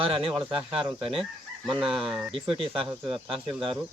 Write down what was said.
ద్వారానే వాళ్ళ సహకారంతోనే మన డిప్యూటీ తహసీల్దారు.